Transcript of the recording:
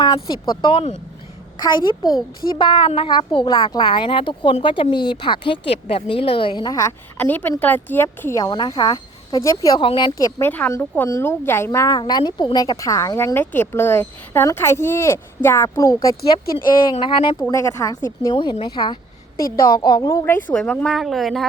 มาณ10กว่าต้น ใครที่ปลูกที่บ้านนะคะ ปลูกหลากหลายนะคะ ทุกคนก็จะมีผักให้เก็บแบบนี้เลยนะคะ อันนี้เป็นกระเจี๊ยบเขียวนะคะ กระเจี๊ยบเขียวของแนนเก็บไม่ทันทุกคนลูกใหญ่มากนะอันนี้ปลูกในกระถางยังได้เก็บเลยดังนั้นใครที่อยากปลูกกระเจี๊ยบกินเองนะคะแนนปลูกในกระถาง10 นิ้วเห็นไหมคะ ติดดอกออกลูกได้สวยมากๆเลยนะคะ